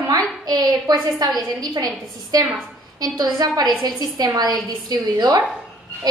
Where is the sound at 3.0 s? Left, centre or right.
Right.